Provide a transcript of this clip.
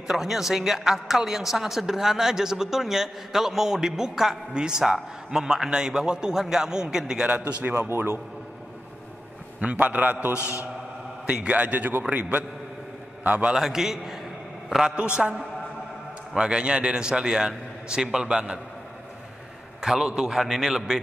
Fitrahnya sehingga akal yang sangat sederhana aja sebetulnya kalau mau dibuka bisa memaknai bahwa Tuhan nggak mungkin 350, 400, 3 aja cukup ribet, apalagi ratusan. Makanya hadirin sekalian, simpel banget. Kalau Tuhan ini lebih